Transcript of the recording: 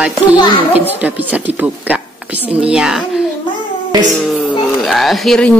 Lagi mungkin sudah bisa dibuka habis ini ya. Akhirnya.